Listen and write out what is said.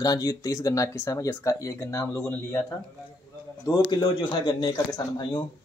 15-023 गन्ना किस्म है, जिसका एक गन्ना हम लोगों ने लिया था। 2 किलो जो है गन्ने का किसान भाइयों।